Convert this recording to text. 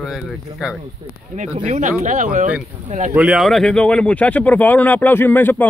De lo que cabe. Y me comí una clara, weón. Goleador haciendo gol, muchacho, por favor, un aplauso inmenso para